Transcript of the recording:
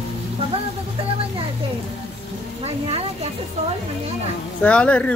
Papá, ¿no te gustaría bañarte? Mañana, que hace sol, mañana. Se jale.